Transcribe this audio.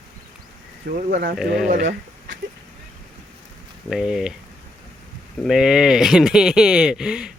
ชูอ้วนนะชูอ้วนนะ นี่ นี่ นี่